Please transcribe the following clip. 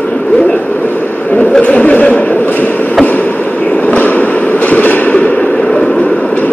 Yeah.